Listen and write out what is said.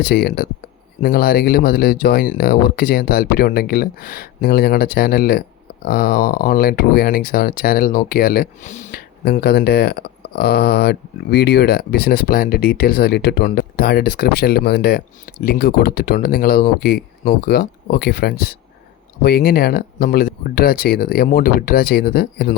ചെയ്യേണ്ടത്. നിങ്ങൾ ആരെങ്കിലും അതിൽ വർക്ക് ചെയ്യാൻ താല്പര്യമുണ്ടെങ്കിൽ നിങ്ങൾ ഞങ്ങളുടെ ചാനലിൽ online true earnings channel നോക്കിയാൽ നിങ്ങൾക്കതിന്റെ വീഡിയോയുടെ ബിസിനസ് പ്ലാനിന്റെ ഡീറ്റെയിൽസ് അതിലിട്ടിട്ടുണ്ട്. താഴെ ഡിസ്ക്രിപ്ഷനിലും അതിന്റെ ലിങ്ക് കൊടുത്തിട്ടുണ്ട്. നിങ്ങളത് നോക്കുക. ഓക്കെ ഫ്രണ്ട്സ്, അപ്പോൾ എങ്ങനെയാണ് നമ്മളിത് വിഡ്രാ ചെയ്യുന്നത്, എമൗണ്ട് വിഡ്രാ ചെയ്യുന്നത് എന്ന്.